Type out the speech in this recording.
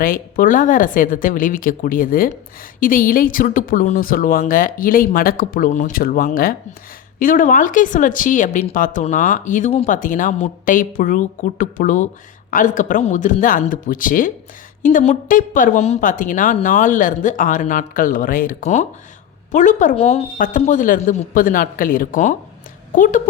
பொருளாதார சேதத்தை விளைவிக்கக்கூடியது. இதை இலை சுருட்டுப்புழுன்னு சொல்லுவாங்க, இலை மடக்கு புழுன்னு சொல்லுவாங்க. இதோட வாழ்க்கை சுழற்சி அப்படின்னு பார்த்தோன்னா இதுவும் பார்த்திங்கன்னா முட்டை புழு, கூட்டுப்புழு, அதுக்கப்புறம் முதிர்ந்த அந்து பூச்சி. இந்த முட்டை பருவம் பார்த்திங்கன்னா 4லேருந்து 6 நாட்கள் வரை இருக்கும். புழு பருவம் 19லேருந்து 30 நாட்கள் இருக்கும். கூட்டுப்புழு.